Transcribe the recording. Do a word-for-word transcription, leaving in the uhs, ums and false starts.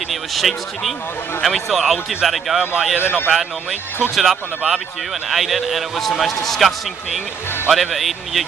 It was sheep's kidney, and we thought, oh, we'll give that a go. I'm like, yeah, they're not bad normally. Cooked it up on the barbecue and ate it, and it was the most disgusting thing I'd ever eaten. You